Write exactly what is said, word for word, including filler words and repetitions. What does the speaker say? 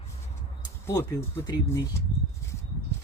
Попіл потрібний.